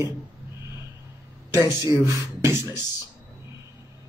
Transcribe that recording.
intensive business.